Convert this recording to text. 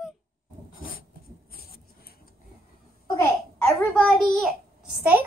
Okay, everybody, stay.